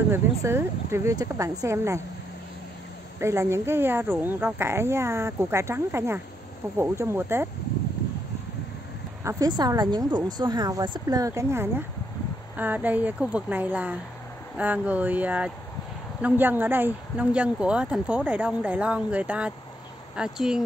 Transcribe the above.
Người Viếng Xứ review cho các bạn xem này. Đây là những cái ruộng rau cải, củ cải trắng cả nhà, phục vụ cho mùa Tết. Ở phía sau là những ruộng su hào và súp lơ cả nhà nhé. Đây khu vực này là người nông dân ở đây, nông dân của thành phố Đài Đông, Đài Loan, người ta chuyên.